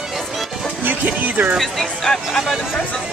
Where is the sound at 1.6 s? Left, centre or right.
Centre.